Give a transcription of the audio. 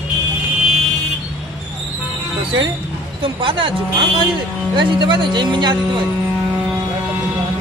तो सेठ, तुम पता है जुकाम खांसी ऐसी दवा तो यहीं मिल जाती तुम्हें।